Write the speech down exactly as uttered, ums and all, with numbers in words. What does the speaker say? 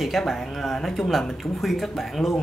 Thì các bạn, nói chung là mình cũng khuyên các bạn luôn.